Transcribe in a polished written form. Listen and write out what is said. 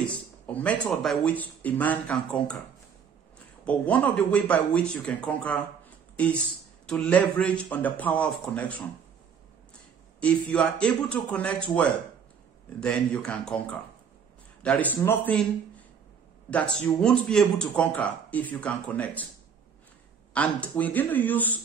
Or method by which a man can conquer. But one of the ways by which you can conquer is to leverage on the power of connection. If you are able to connect well, then you can conquer. There is nothing that you won't be able to conquer if you can connect. And we're going to use